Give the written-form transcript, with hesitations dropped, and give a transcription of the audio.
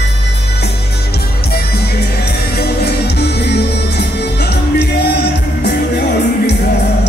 También me de olvidar.